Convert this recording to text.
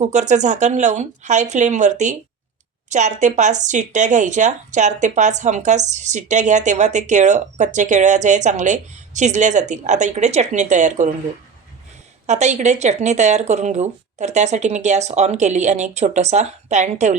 कुकरचं झाकण लावून हाय फ्लेमवरती 4 ते 5 शिट्ट्या घ्यायच्या. 4 ते 5 हमखास शिट्ट्या घ्या, तेव्हा ते केळं, कच्चे केळं जे आहे चांगले शिजले जातील. आता इकडे चटणी तयार करून घेऊ. आता इकडे चटणी तयार करून घेऊ. तर त्यासाठी मी गॅस ऑन केली आणि एक छोटासा पॅन ठेवला.